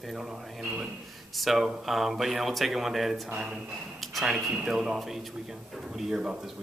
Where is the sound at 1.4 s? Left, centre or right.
Centre.